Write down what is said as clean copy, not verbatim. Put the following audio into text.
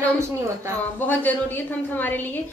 कुछ नहीं होता। हाँ, बहुत ज़रूरी है थम्स हमारे लिए।